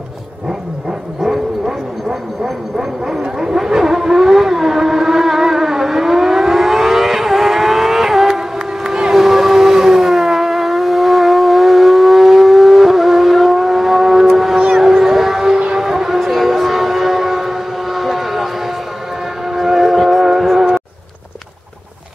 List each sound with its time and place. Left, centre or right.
1.2 s vehicle: centre
8.8 s a sound: right
9.1 s civil defense siren: centre
14.3 s foghorn: centre
14.8 s howl: centre
15.9 s train: centre
19.5 s a sound: centre
20.3 s music: centre